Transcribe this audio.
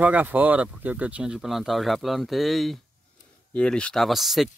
Jogar fora, porque o que eu tinha de plantar eu já plantei. E ele estava seco.